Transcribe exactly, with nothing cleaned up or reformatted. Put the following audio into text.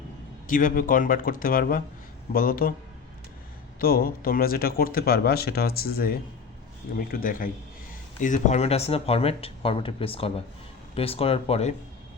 কিভাবে কনভার্ট করতে পারবা বলো তো? তো তোমরা যেটা করতে পারবা সেটা হচ্ছে যে, আমি একটু দেখাই। এই যে ফরম্যাট আছে না, ফরম্যাট, ফরম্যাটে প্রেস করবা। প্রেস করার পরে।